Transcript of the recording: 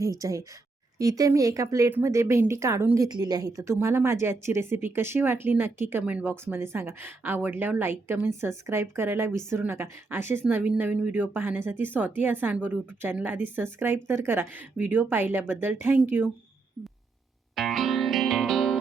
घ्यायची आहे. इथे मी एका प्लेटमध्ये भेंडी काढून घेतलेली आहे. तर तुम्हाला माझी आजची रेसिपी कशी वाटली नक्की कमेंट बॉक्समध्ये सांगा. आवडल्यावर like, comment, subscribe करायला विसरू नका. असेच नवीन नवीन व्हिडिओ पाहण्यासाठी स्वाती या सांडभोर यूट्यूब चॅनल आधी सबस्क्राईब तर करा. व्हिडिओ पाहिल्याबद्दल thank you.